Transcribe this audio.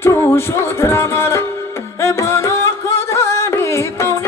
सुध मलाई मनको धनी पाउने।